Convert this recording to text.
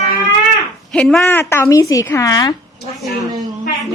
เห็นว่าเต่ามีสี่ขา 41